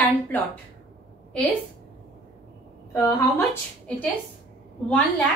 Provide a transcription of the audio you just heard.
Land plot is how much? It is 1 lakh.